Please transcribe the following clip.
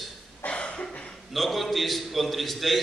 No contristéis.